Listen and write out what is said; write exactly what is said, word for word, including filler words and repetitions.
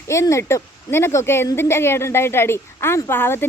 എന്നിട്ടും നിനക്കൊക്കെ എന്തിന്റെ കേടുണ്ടായിട്ടാടി ആ പാവത്തിന്?